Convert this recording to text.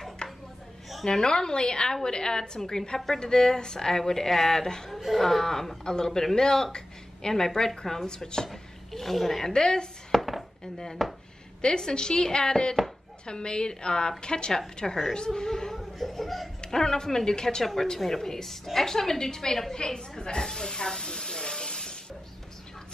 Now normally I would add some green pepper to this. I would add a little bit of milk and my breadcrumbs, which I'm going to add this and then this, and she added tomato ketchup to hers. I don't know if I'm going to do ketchup or tomato paste. Actually, I'm going to do tomato paste because I actually have some tomato paste.